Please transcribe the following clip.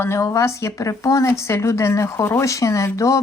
У вас є перепони, це люди нехороші, недобрі.